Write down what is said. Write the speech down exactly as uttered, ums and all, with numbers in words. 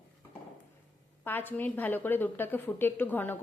পাঁচ মিনিট ভালো করে দুধটাকে ফুটিয়ে একটু ঘন।